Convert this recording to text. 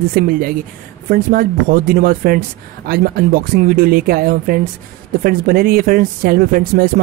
से मिल जाएगी। फ्रेंड्स मैं आज बहुत दिनों बाद फ्रेंड्स आज मैं अनबॉक्सिंग वीडियो लेके आया हूँ फ्रेंड्स। तो फ्रेंड्स बने रहिए फ्रेंड्स चैनल पे। फ्रेंड्स मैं इसमें।